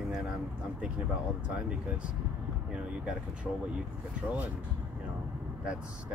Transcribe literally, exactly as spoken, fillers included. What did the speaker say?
That I'm, I'm thinking about all the time because, you know, you gotta control what you can control, and, you know, that's,